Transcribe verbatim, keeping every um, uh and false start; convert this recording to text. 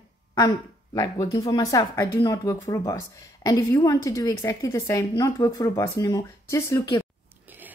I'm like working for myself. I do not work for a boss. And if you want to do exactly the same, not work for a boss anymore, just look here.